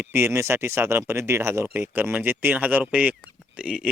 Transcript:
पेरणीसाठी साधारणपणे 1,500 रुपये एकर, म्हणजे 3,000 रुपये.